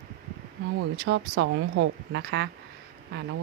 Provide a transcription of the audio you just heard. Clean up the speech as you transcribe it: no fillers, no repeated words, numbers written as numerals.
น้องเหวิงชอบ26นะคะ น้อง